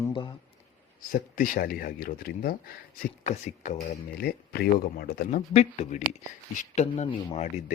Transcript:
ತುಂಬ ಶಕ್ತಿಶಾಲಿ ಆಗಿರೋದ್ರಿಂದ ಸಿಕ್ಕ ಸಿಕ್ಕವರ ಮೇಲೆ ಪ್ರಯೋಗ ಮಾಡೋದನ್ನು ಬಿಟ್ಟು ಬಿಡಿ. ಇಷ್ಟನ್ನು ನೀವು ಮಾಡಿದ್ದೆ.